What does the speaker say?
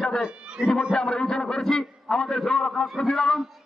ইতিমধ্যে আমরা বিবেচনা করেছি। আমাদের শফিউল আলম।